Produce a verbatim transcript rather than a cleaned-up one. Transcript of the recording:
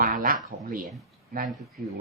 าระของเหรียญนั่นก็คือ